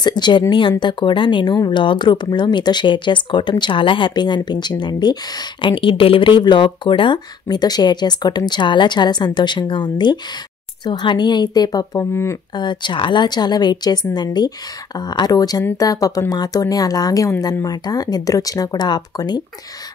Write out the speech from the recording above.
Journey అంతా కూడా నేను వ్లాగ్ రూపంలో మీతో షేర్ చేసుకోవటం చాలా హ్యాపీగా అనిపించిందండి. అండ్ ఈ డెలివరీ వ్లాగ్ కూడా మీతో షేర్ చేసుకోవటం చాలా చాలా సంతోషంగా ఉంది. సో హనీ అయితే పాపం చాలా చాలా వెయిట్ చేసిందండి. ఆ రోజంతా పాపం మాతోనే అలాగే ఉందన్నమాట, నిద్ర వచ్చినా కూడా ఆపుకొని.